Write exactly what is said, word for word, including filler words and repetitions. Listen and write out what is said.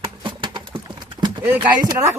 এই গাইস, এটা রাখ।